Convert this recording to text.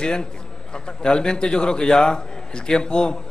Presidente, realmente yo creo que ya el tiempo.